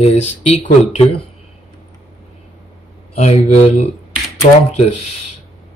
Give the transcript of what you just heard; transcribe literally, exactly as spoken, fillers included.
Is equal to, I will prompt this.